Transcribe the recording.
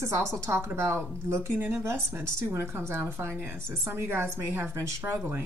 Is also talking about looking in investments too when it comes down to finances. Some of you guys may have been struggling.